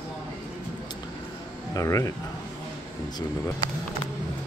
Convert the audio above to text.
All right. Let's into that.